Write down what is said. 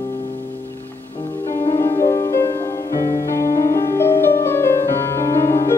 (no speech)